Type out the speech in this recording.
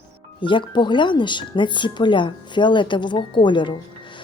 Як поглянеш на ці поля фіолетового кольору,